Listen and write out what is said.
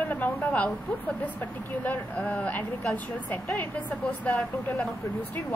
Amount of output for this particular agricultural sector. It is suppose the total amount produced in